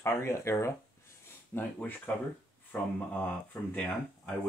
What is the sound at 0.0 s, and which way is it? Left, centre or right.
Speech, left.